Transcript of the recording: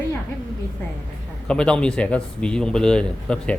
ไม่อยากให้มันมีแสกอะค่ะ ก็ไม่ต้องมีแสกก็หวีลงไปเลยเนี่ยก็แสก